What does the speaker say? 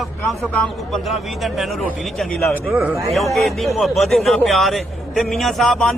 کم سے کم کوئی 15-20 دن مینوں روٹی نہیں چنگی لگدی، کیونکہ اینی محبت، اینا پیار اے۔ تے میاں صاحب آہندے۔